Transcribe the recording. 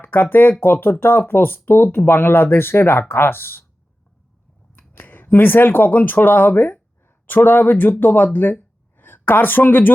আটকাতে কতটা প্রস্তুত বাংলাদেশের আকাশ? মিসাইল কখন ছোড়া হবে? ছোড়া হবে যুদ্ধ বাঁধলে। কার সঙ্গে?